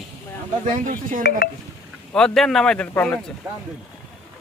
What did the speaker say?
আমরা যেহেতু উঠছি সেখানে নামতেছি। ও দেন, নামাই দেন, প্রবলেম হচ্ছে। দাম দেন।